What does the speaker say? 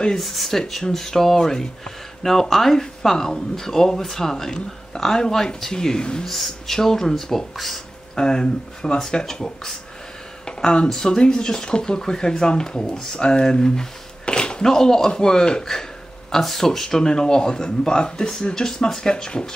Is Stitch and Story. Now, I've found over time that I like to use children's books for my sketchbooks. And so these are just a couple of quick examples. Not a lot of work as such done in a lot of them, but this is just my sketchbooks.